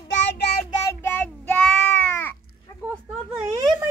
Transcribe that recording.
Tá gostoso aí, mãe?